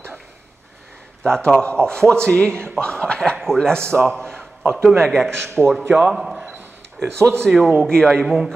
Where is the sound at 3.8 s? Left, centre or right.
Right.